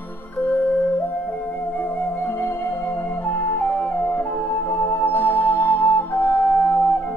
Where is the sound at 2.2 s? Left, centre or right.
Left.